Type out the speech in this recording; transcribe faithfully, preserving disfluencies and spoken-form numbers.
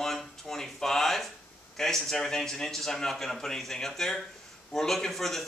one twenty-five. Okay, since everything's in inches, I'm not gonna put anything up there. We're looking for the